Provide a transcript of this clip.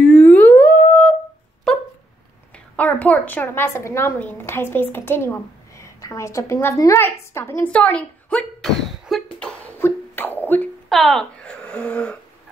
Our report showed a massive anomaly in the time-space continuum. Time is jumping left and right, stopping and starting.